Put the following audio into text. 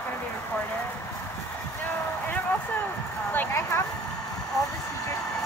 Gonna be recorded. No, and I'm also like I have all the teachers.